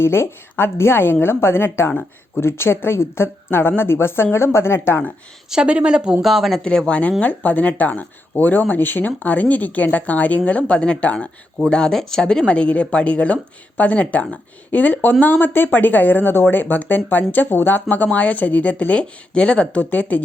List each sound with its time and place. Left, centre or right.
0.0 s a woman's voice: left
1.9 s speech: left
2.4 s a woman's voice: left
5.5 s speech: centre
6.2 s speech: centre
6.6 s speech: centre
11.7 s speech: centre
19.7 s speech: left